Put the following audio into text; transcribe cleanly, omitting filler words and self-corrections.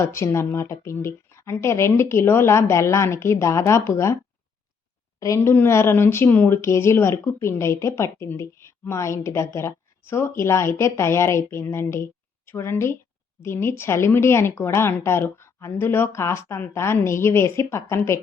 వచ్చిందనమాట పిండి. అంటే 2 కిలోల బెల్లానికి దాదాపుగా 2.5 నుంచి 3 కేజీల వరకు పిండి అయితే పట్టింది మా ఇంటి దగ్గర. సో ఇలా అయితే తయారైపోయిందండి. చూడండి, దీన్ని చలిమిడి అని కూడా అంటారు. అందులో కాస్తంత నెయ్యి వేసి పక్కన.